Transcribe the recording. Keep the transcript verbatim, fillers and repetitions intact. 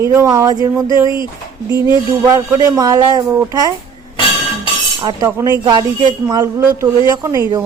এইরকম আওয়াজের মধ্যে ওই দিনে দুবার করে মাল ওঠায়, আর তখন ওই গাড়িতে মালগুলো তোলে যখন এইরকম।